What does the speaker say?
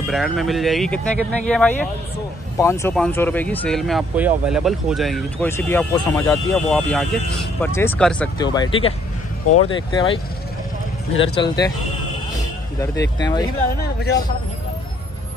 Brand में मिल जाएगी। कितने कितने की है भाई ये? 500 500 रुपये की सेल में आपको ये अवेलेबल हो जाएंगी। कोई सी भी आपको समझ आती है वो आप यहाँ के परचेज़ कर सकते हो भाई, ठीक है। और देखते हैं भाई, इधर चलते हैं, इधर देखते हैं भाई।